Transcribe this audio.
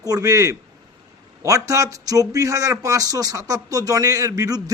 করবে। অর্থাৎ 24,577 জনের বিরুদ্ধে।